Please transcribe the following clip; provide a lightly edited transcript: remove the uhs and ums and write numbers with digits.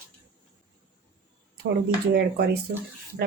થોડું બીજું એડ કરીશું. આપણે.